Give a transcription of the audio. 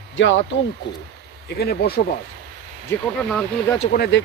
যে আতঙ্ক, এখানে বসবাস, যে কটা নারকেল গাছ ওখানে।